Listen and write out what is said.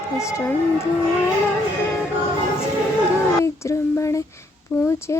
ಇಷ್ಟೊಂದು ಅಲಂಕಾರ, ಇಷ್ಟೊಂದು ವಿಜೃಂಭಣೆ. ಪೂಜ್ಯ.